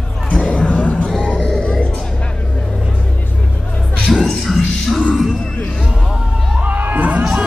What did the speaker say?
Je suis.